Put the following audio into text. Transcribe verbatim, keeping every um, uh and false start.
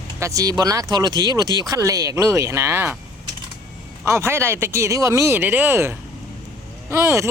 กะจีบ่นักโทรถีบรถถีบขั้นแรกเลยนะ เอาไผใดตะกี้ที่ว่ามีเด้อเด้อ เออ.